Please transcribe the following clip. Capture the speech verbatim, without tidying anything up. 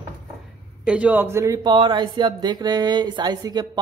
ये जो auxiliary power आई सी आप देख रहे हैं, इस आई सी के।